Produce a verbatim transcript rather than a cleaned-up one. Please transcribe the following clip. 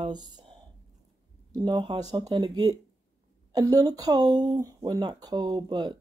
You know how sometimes it get a little cold. Well, not cold, but